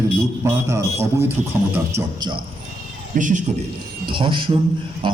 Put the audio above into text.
লুটপাট আর অবৈধ ক্ষমতার চর্চা, বিশেষ করে ধর্ষণ।